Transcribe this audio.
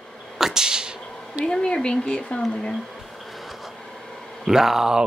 Will you hand me your binky? It fell on the ground. No.